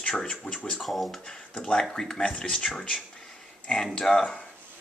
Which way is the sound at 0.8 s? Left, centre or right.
Centre.